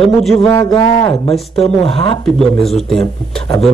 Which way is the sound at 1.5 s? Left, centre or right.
Left.